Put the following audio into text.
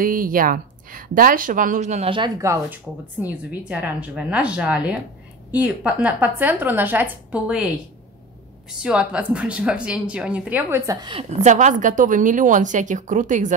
Дальше вам нужно нажать галочку, вот снизу, видите, оранжевая. Нажали. И по центру нажать Play. Все, от вас больше вообще ничего не требуется. За вас готовы миллион всяких крутых.